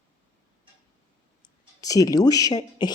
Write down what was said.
Цілюща.